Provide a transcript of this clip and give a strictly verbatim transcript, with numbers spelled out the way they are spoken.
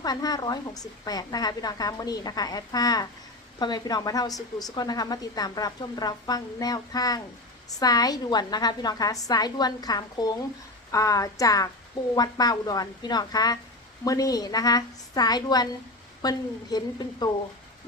พันห้าร้อยหกสิบแปด นะคะพี่น้องคะมื้อนี้นะคะแอดผ้าพ่อแม่พี่น้องบ้านเฮาสุขุสุขคนนะคะมาติดตามรับชมรับฟังแนวทางสายด่วนนะคะพี่น้องคะสายด่วนขามโค้ง จากปูวัดป่าอุดรพี่น้องคะมื้อนี้นะคะสายด่วนเพิ่นเห็นเป็นโต